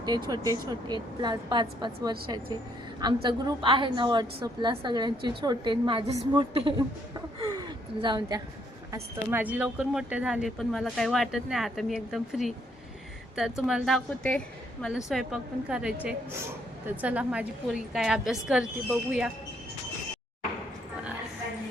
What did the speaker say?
छोटे छोटे छोटे, 5-5 वर्षाचे. आमचा ग्रुप आहे ना व्हॉट्सअपला, सगळ्यांचे छोटे आणि माझेच मोठे. जाऊन द्या, असतं. माझी लवकर मोठे झाले, पण मला काही वाटत नाही आता, मी एकदम फ्री. तर तुम्हाला दाखवते, मला स्वयंपाक पण करायचे. तर चला, माझी पोरगी काय अभ्यास करते बघूया.